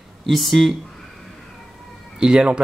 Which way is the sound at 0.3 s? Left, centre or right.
Centre.